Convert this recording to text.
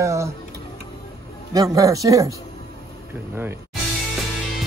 Different pair of shears. Good night.